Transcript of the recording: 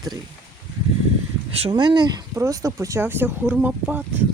Що в мене просто почався хурмопад.